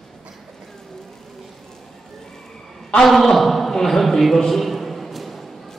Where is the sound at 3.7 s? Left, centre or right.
Centre.